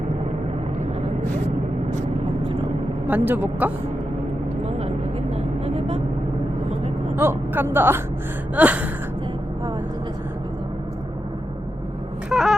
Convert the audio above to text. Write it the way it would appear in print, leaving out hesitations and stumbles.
안 왔는데? 밥 주라고. 만져볼까? 도망 안 가겠나? 한번 해봐. 도망갈 것 같아. 어, 간다. 자, 밥 안 준다 싶으면서. 가.